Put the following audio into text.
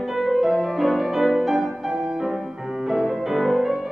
(no speech)